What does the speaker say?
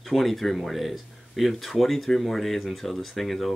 23 more days. We have 23 more days until this thing is over.